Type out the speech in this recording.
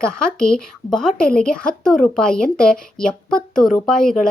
ಹಾಕಿ ಬಾಟಲಿಗೆ 10 ರೂಪಾಯಿಯಂತೆ 70 ರೂಪಾಯಿಗಳ.